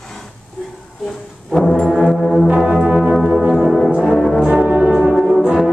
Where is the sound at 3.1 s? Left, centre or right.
Centre.